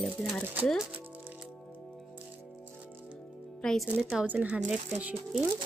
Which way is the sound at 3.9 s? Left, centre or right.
Right.